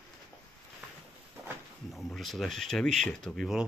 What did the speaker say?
No, možno sa dá ešte aj vyššie, to by bolo.